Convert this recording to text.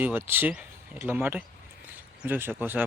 વધશે એટલા માટે જોઈ શકો છો.